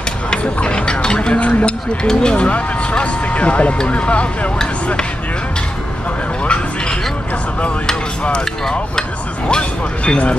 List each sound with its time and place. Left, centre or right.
0.4 s music: left
1.4 s a sound: left
2.0 s speech: left
6.4 s a sound: left
8.2 s speech: left
9.5 s speech: left